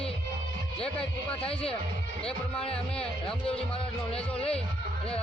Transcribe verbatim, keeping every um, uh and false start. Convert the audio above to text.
જે કાંઈ કૃપા થાય છે તે પ્રમાણે અમે રામદેવજી મહારાજનો નેજો લઈ અને.